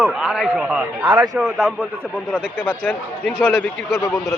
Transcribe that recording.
250। 250 দাম বলতেছে বন্ধুরা, দেখতে পাচ্ছেন। 300 হলে বিক্রি করবে বন্ধুরা।